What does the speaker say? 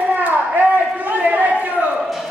¡Es tu derecho!